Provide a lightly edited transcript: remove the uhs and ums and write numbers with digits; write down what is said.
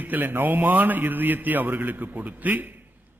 நவமான இருதயத்தை அவர்களுக்கு கொடுத்து.